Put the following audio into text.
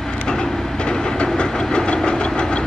(no speech)